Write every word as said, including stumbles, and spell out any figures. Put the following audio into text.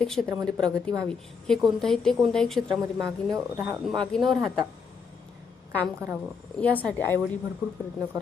क्षेत्रामध्ये प्रगती व्हावी, हे कोणत्याही ते कोणत्याही क्षेत्रामध्ये मागे न राहा मागे न राहता काम करावं, यासाठी आईवडील भरपूर प्रयत्न करतात.